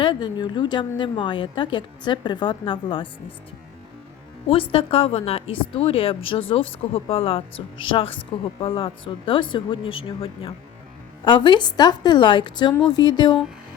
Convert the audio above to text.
Всередину людям немає, так як це приватна власність. Ось така вона історія Бжозовського палацу, Шахського палацу до сьогоднішнього дня. А ви ставте лайк цьому відео.